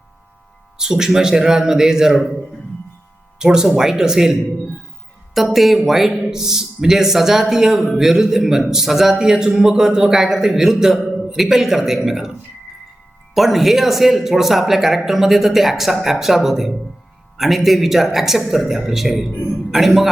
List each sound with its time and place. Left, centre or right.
0.8 s speech: centre
3.3 s speech: centre
5.5 s a man's voice: centre